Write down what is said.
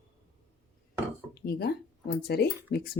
ಈಗ ಒಂದ್ಸರಿ ಮಿಕ್ಸ್.